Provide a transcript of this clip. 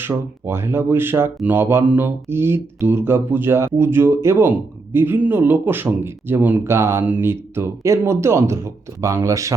পহেলা বৈশাখ, নবান্ন, ঈদ, দুর্গাপূজা, পুজো এবং বিভিন্ন লোকসঙ্গীত যেমন গান, নৃত্য এর মধ্যে অন্তর্ভুক্ত। বাংলা।